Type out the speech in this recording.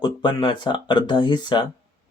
उत्पन्नाचा अर्धा हिस्सा.